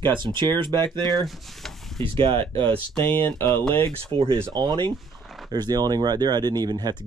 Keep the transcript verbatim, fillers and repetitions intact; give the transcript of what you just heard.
Got some chairs back there. He's got uh, stand uh, legs for his awning. There's the awning right there. I didn't even have to